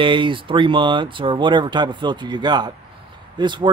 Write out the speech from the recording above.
Days, 3 months, or whatever type of filter you got. This works.